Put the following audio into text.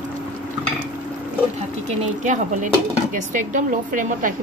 ঢাকি কেনে এতিয়া হ'বলৈ দিম। গেছটো একদম ল' ফ্লেমত ৰাখিব।